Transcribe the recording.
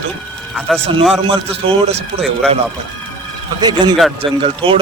आता असं नॉर्मलचं थोडंसं पुढे येऊ राहिलो आपण. फक्त एक घनघाट जंगल थोडं.